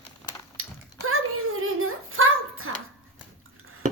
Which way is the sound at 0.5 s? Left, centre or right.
Right.